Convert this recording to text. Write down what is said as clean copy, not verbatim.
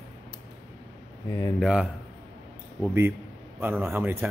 And we'll be, I don't know how many times.